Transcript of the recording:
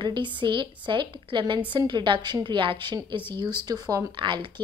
Already said Clemmensen reduction reaction is used to form alkane.